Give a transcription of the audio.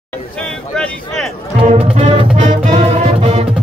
2, ready, and.